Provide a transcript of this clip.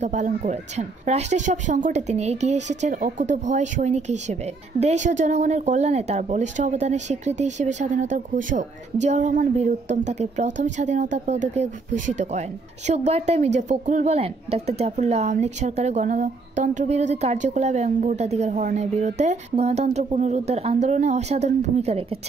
পালন করেছেন। রাষ্ট্রের সব সংকটে তিনি এগিয়ে এসেছেন অকুতোভয় সৈনিক হিসেবে। দেশ ও জনগণের কল্যাণে তার বলিষ্ঠ অবদানের স্বীকৃতি হিসেবে স্বাধীনতার ঘোষক জিয়াউর রহমান বীর উত্তম তাকে প্রথম স্বাধীনতা পদকে ভূষিত করেন। শোকবার্তায় মির্জা ফখরুল বলেন, ডাক্তার জাফরুল্লাহ আওয়ামী লীগ সরকারের গণতন্ত্র বিরোধী কার্যকলাপ এবং ভোটাধিকার হরণের বিরুদ্ধে গণতন্ত্র পুনরুদ্ধার আন্দোলনে অসাধারণ ভূমিকা রেখেছে।